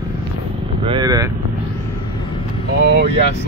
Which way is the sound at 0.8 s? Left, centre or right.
Centre.